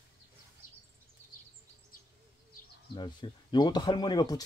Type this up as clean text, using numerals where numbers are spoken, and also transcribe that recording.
날씨. 요것도 할머니가 붙인.